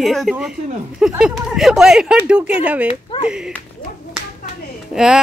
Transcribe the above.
ও এবার ঢুকে যাবে। হ্যাঁ।